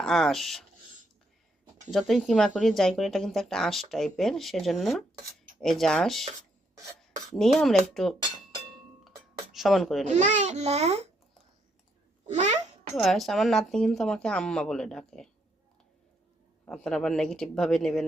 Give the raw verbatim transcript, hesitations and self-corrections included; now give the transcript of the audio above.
আঁশ, যতই কিমা করি যাই করি, এটা কিন্তু একটা আঁশ টাইপের, সেজন্য এই যে আঁশ নিয়ে আমরা একটু সমান করে নেব। আমার নাতনি কিন্তু আমাকে আম্মা বলে ডাকে, আপনারা আবার নেগেটিভভাবে নেবেন।